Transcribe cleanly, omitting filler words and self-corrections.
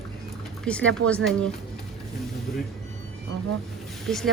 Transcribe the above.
Після Познані. Добре. Ого. Після.